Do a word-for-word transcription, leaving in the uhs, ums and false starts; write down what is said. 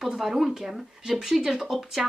Pod warunkiem, że przyjdziesz w obciachu.